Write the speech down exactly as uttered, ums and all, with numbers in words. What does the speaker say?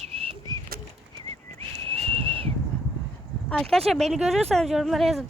Arkadaşlar beni görüyorsanız yorumlara yazın.